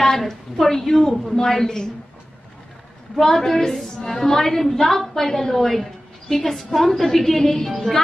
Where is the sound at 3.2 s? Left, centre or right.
Centre.